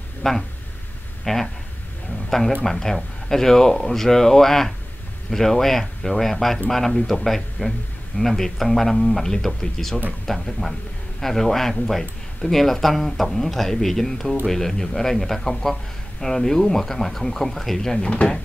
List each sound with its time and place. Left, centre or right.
0.2 s a man's voice: centre
18.0 s speech: left